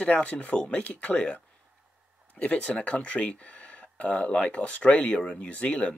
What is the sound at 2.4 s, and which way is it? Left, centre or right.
Speech, left.